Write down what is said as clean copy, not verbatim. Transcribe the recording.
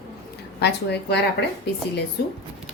પાછું એકવાર આપણે પીસી લેશું.